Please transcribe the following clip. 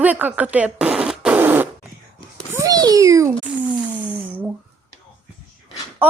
Викакати. Фіу.